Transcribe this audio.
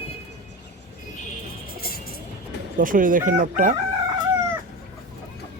দর্শক, এই দেখেন নটটা।